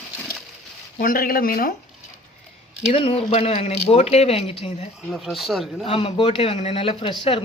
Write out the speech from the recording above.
1.5 kilo மீனும் இது 100 ரூபான்னு வாங்கினேன். போட்லேயே வாங்கிட்டேன் இதை. நல்லா ஃப்ரெஷ்ஷாக இருக்குண்ணா. ஆமாம், போட்லேயே வாங்கினேன். நல்லா ஃப்ரெஷ்ஷாக.